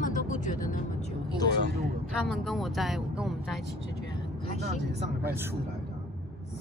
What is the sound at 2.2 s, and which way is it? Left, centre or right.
Speech, centre.